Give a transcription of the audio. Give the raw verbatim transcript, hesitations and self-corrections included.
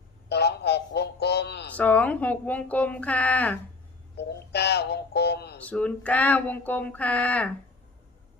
สองหกวงกลม สองหกวงกลมค่ะ ศูนย์เก้าวงกลม ศูนย์เก้าวงกลมค่ะ